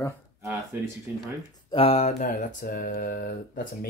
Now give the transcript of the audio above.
36 inch range? No, that's a